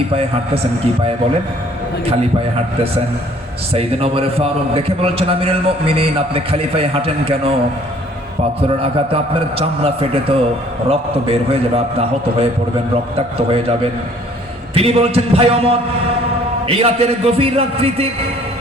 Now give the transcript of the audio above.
পায়ে হাঁটতেছেন, কি পায়ে বলেন? খালি পায়ে হাঁটতেছেন। সাইয়েদনা ওমর ফারুক দেখে বলছেন, আমিরুল মুমিনিন, আপনি খালি পায়ে হাঁটেন কেন? পাথরের আঘাতে আপনার চামড়া ফেটে তো রক্ত বের হয়ে যাবে, আপনি আহত হয়ে পড়বেন, রক্তাক্ত হয়ে যাবেন। তিনি বলছেন, ভাই ওমর, এই রাতের গভীর রাত্রিতে